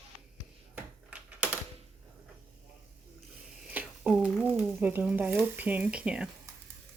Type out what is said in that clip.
Uuu, wyglądają pięknie.